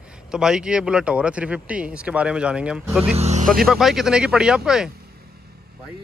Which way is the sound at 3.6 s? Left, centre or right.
Centre.